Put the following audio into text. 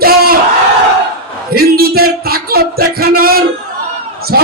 হিন্দুদের তাকত দেখানোর।